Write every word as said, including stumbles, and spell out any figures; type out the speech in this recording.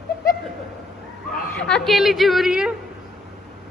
अकेली झूम रही है।